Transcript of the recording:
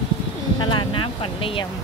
ตลาดน้ำขวัญเรียม